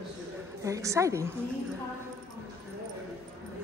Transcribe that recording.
Very exciting.